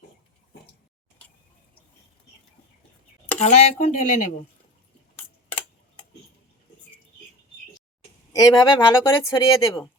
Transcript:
থালায় এখন ঢেলে নেব। এইভাবে ভালো করে ছড়িয়ে দেব।